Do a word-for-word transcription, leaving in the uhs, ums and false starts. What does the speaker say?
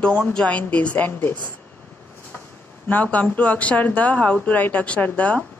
Don't join this and this. Now come to Akshar the. How to write Akshar the?